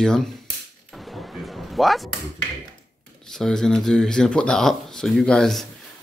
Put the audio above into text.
On. What? So he's gonna put that up so you guys.